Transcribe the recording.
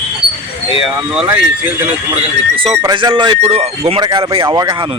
అందువల్ల ఈ సేల్స్ అనేది గుమ్మడికాయలు ఎక్కువ. సో ప్రజల్లో ఇప్పుడు గుమ్మడికాయలపై అవగాహన.